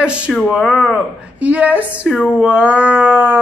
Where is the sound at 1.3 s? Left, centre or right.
Right.